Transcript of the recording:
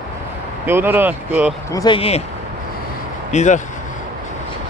네, 오늘은 그 동생이 인사.